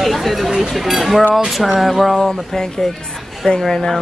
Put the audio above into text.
We're all on the pancakes thing right now.